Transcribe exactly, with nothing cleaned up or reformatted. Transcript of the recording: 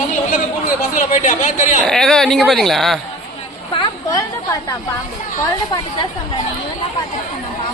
ஏதோ நீங்கள் பார்த்தீங்களா? பாம்பு குழந்தை பார்த்தான். பாம்பு குழந்தை பார்த்து தான் சொன்னேன். இவன் தான் பார்த்துட்டு சொன்னான். பாம்பு.